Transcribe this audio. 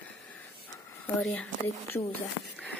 और यहाँ पर एक चूजा।